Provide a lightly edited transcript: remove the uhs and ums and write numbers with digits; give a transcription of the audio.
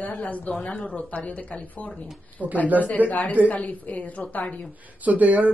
Las donan los Rotarios de California. Okay, Michael Delgar es rotario. So they are.